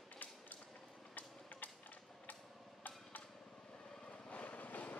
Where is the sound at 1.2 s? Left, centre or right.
Left.